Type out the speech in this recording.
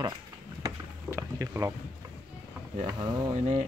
Ora. Cah vlog. Ya, halo, ini.